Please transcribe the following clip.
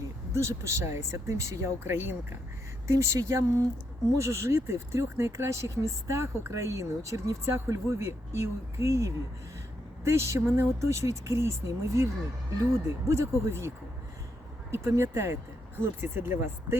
Дуже пишаюся тим, що я українка, тим, що я можу жити в трьох найкращих містах України: у Чернівцях, у Львові і у Києві. Те, що мене оточують крізь неймовірні люди будь-якого віку. І пам'ятайте, хлопці, це для вас те.